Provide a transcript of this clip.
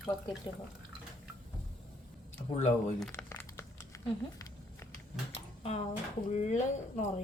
Bucket. ഫുള്ളാവോ ഇത്? ആ, full നിറയും.